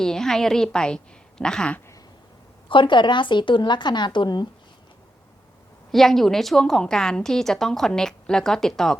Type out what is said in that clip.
ให้รีบไปนะคะ คนเกิดราศีตุลลัคนาตุล ยังอยู่ในช่วงของการที่จะต้อง connect แล้วก็ติดต่อ